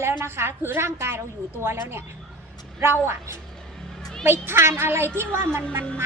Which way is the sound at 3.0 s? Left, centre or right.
Right.